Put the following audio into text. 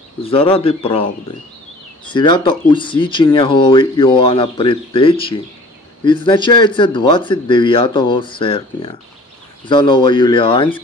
Заради правди. Свято Усічення голови Іоанна Предтечі відзначається 29 серпня за новоюліанським.